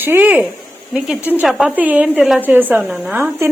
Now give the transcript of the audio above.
నీకు ఇచ్చిన చపాతీ ఏంటి ఇలా చేసావు నాన్న?